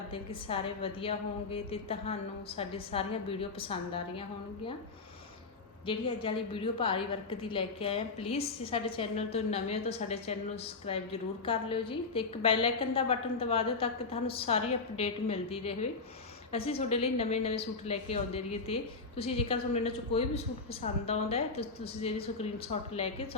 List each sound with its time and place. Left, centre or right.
0.1 s a woman's voice: centre
5.8 s a woman's voice: centre